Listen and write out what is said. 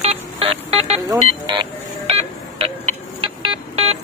Ayun.